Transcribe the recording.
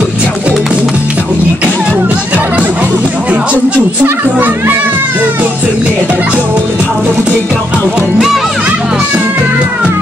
跳过舞，早已看透那些套路，有一点真就足够了。喝过最烈的酒，连泡到过最高傲的妞，的像个浪。